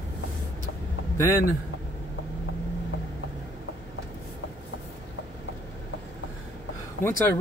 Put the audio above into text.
Then once I